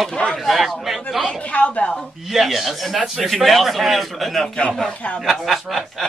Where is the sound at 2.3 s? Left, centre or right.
Centre.